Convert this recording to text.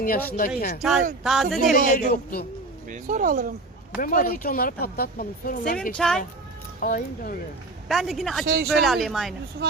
Yaşındayken. Çay, taze Yüzünde yer demledi. yoktu. Sonra alırım. Ben var ya hiç onları patlatmadım. Sonra onlar geçtiler. Sevim çay. Alayım canım benim. Ben de yine açık böyle Şamil, alayım aynı. Yusuf.